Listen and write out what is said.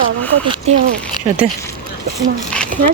Zoo nkauj tiag tiag.